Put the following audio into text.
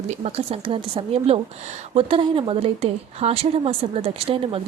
మకర సంక్రాంతి సమయంలో ఉత్తరాయణం మొదలైతే ఆషాఢ మాసంలో దక్షిణాయనం.